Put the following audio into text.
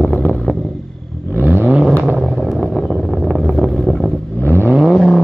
(no speech)